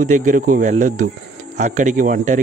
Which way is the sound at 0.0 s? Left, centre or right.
Right.